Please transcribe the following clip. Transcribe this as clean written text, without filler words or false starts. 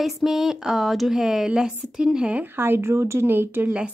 इसमें जो है लेसिथिन है, हाइड्रोजनेटेड।